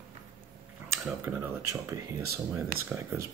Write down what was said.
And I've got another chopper here somewhere. This guy goes